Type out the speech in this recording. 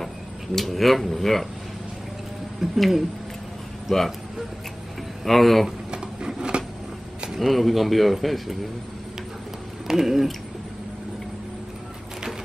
Yeah. But I don't know. I don't know if we're gonna be able to finish it. You know? Mm-mm.